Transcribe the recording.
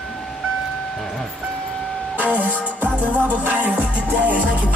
Poppin' rubber band, we could dance, make it.